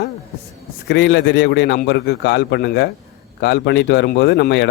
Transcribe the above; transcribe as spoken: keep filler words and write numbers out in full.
ஸ்க்ரீனில் தெரியக்கூடிய நம்பருக்கு கால் பண்ணுங்கள். கால் பண்ணிட்டு வரும்போது நம்ம இடம்.